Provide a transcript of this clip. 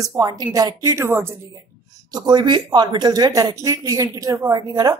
Pointing directly towards the ligand. तो कोई भी ऑर्बिटल जो है डायरेक्टली लिगेंड की तरफ पॉइंट नहीं कर रहा।